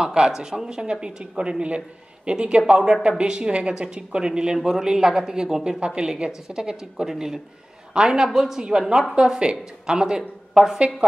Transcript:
বাঁকা আছে, সঙ্গে সঙ্গে আপনি ঠিক করে নিলেন। এদিকে পাউডারটা বেশি হয়ে গেছে, ঠিক করে নিলেন। বোরোলিন লাগাতে গিয়ে গোঁপের ফাঁকে লেগে গেছে, সেটাকে ঠিক করে নিলেন। আয়না বলছি, you are not perfect. আমাদের পারফেক্ট।